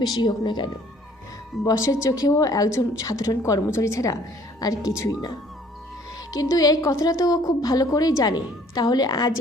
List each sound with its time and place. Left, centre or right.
0.0 s speech: left
1.6 s a woman's voice: left
4.6 s a woman's voice: left
6.3 s a woman's voice: left